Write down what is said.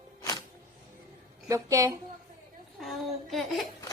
몇 개? 한 개.